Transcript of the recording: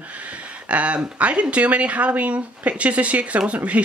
I didn't do many Halloween pictures this year because I wasn't really